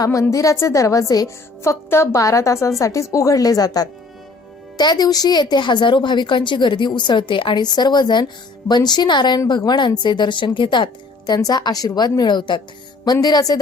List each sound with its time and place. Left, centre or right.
0.0 s a woman's voice: left
11.3 s a woman's voice: left
13.2 s a woman's voice: left